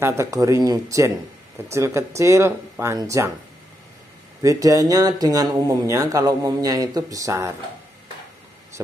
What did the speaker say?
Kategori new gen, kecil-kecil, panjang. Bedanya dengan umumnya, kalau umumnya itu besar.